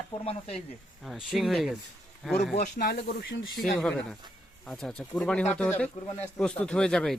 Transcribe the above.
প্রমাণ হচ্ছে এই যে হ্যাঁ, শিং হয়ে গেছে। গরু বয়স না হলে গরু শিং হবে না। আচ্ছা আচ্ছা, কুরবানি হতে হতে প্রস্তুত হয়ে যাবে।